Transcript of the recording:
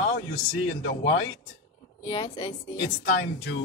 Now you see in the white, Yes, I see. It's time to